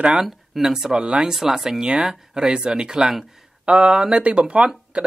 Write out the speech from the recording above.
ច្រើននិងស្រឡាញ់ស្លាកសញ្ញា Razer នេះខ្លាំង។ នៅទីបំផុត។